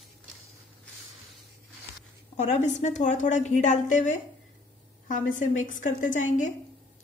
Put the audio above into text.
और अब इसमें थोड़ा थोड़ा घी डालते हुए हम इसे मिक्स करते जाएंगे।